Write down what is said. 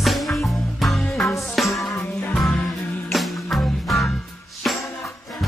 Take this from me.